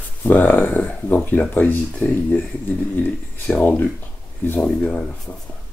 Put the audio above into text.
Ben, donc il n'a pas hésité, il s'est rendu. Ils ont libéré la femme.